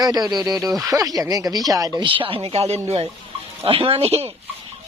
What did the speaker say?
ดูดูดูดู อยากเล่นกับพี่ชายแต่พี่ชายไม่กล้าเล่นด้วยไปมานี่